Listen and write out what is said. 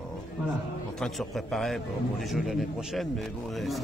En train de se préparer pour les Jeux de l'année prochaine, mais bon, est-ce